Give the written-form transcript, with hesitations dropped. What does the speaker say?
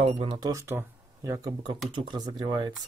Жалобы на то, что якобы как утюг разогревается.